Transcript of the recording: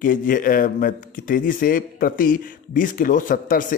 की तेजी से प्रति 20 किलो 70 से